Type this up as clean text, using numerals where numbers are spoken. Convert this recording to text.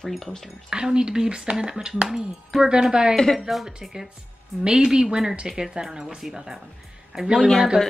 Free posters. I don't need to be spending that much money. We're gonna buy Red Velvet tickets, maybe winner tickets. I don't know. We'll see about that one. I really want to go.